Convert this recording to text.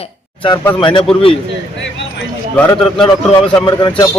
4-5 महिन्यापूर्वी भारतरत्न डॉक्टर बाबासाहेब आंबेडकरांच्या.